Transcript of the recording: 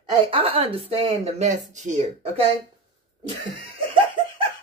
Hey, I understand the message here, okay?